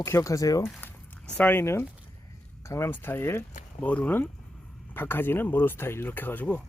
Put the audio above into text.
기억하세요. 싸이는 강남스타일, 머루는 박하지는 머루 스타일 이렇게 해가지고.